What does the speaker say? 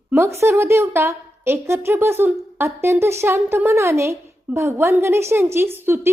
मग सर्व देवता एकत्र बसून अत्यंत शांत मनाने भगवान गणेशांची स्तुती.